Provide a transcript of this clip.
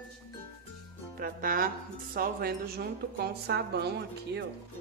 Pra tá dissolvendo junto com o sabão aqui, ó.